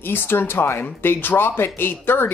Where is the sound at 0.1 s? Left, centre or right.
Left.